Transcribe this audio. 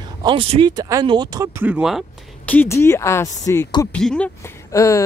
Ensuite, un autre, plus loin, qui dit à ses copines,